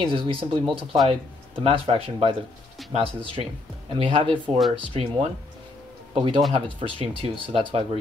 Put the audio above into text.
Is we simply multiply the mass fraction by the mass of the stream. And we have it for stream 1, but we don't have it for stream 2, so that's why we're